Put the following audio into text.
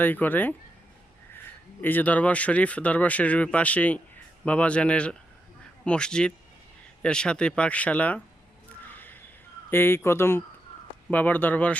করে। এই যে দরবার শরীফ, দরবার শরীফের পাশেই বাবাজানের মসজিদ, এর সাথে পাকশালা। এই কদম বাবার দরবার।